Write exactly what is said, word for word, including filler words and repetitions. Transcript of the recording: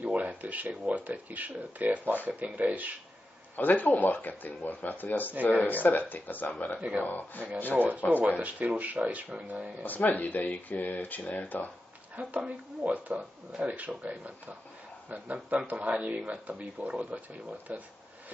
Jó lehetőség volt egy kis té ef marketingre is. Az egy jó marketing volt, mert hogy azt igen, igen. szerették az emberek. Igen, a igen. Jó, jó volt a stílusa is, meg minden. Igen. Azt mennyi ideig csinálta? Hát amíg volt, a, elég sokáig ment a, ment, nem, nem tudom hány évig ment a Bíborroad, vagy hogy volt ez.